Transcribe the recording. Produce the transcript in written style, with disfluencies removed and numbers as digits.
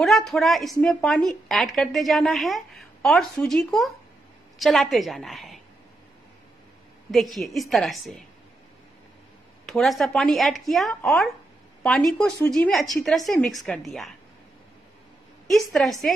थोड़ा थोड़ा इसमें पानी ऐड करते जाना है और सूजी को चलाते जाना है। देखिए इस तरह से थोड़ा सा पानी ऐड किया और पानी को सूजी में अच्छी तरह से मिक्स कर दिया। इस तरह से।